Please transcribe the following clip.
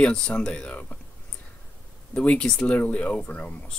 On Sunday though, but the week is literally over almost.